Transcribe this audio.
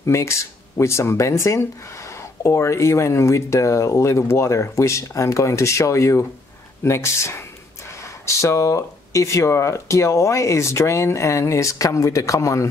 Mixed with some benzene or even with the little water, which I'm going to show you next. So if your gear oil is drained and is come with the common